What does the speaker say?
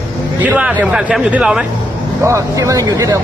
คิดว่าเข็มขัดแชมป์อยู่ที่เราไหม ก็คิดว่ายังอยู่ที่เดิม.